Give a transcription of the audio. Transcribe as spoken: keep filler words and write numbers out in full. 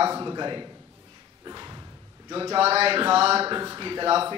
अज़्म करे। जो चारा कार उसकी तलाफ़ी।